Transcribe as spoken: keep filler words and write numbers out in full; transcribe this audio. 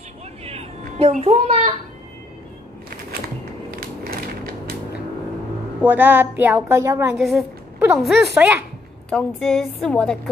有错吗？我的表哥，要不然就是不懂是谁呀，总之是我的哥。